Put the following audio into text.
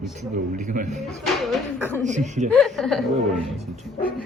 유튜브에 올리기만 해. 이게 홍보해버리네 진짜.